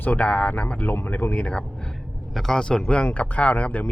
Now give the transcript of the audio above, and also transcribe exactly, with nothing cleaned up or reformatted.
โซดาน้ำอัดลมอะไรพวกนี้นะครับ แล้วก็ส่วนเรื่องกับข้าวนะครับเดี๋ยว